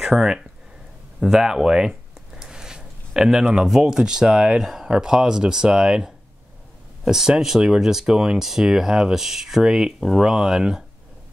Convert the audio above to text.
Current that way. And then on the voltage side, our positive side, essentially we're just going to have a straight run.